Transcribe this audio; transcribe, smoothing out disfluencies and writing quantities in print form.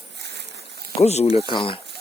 Козуляками.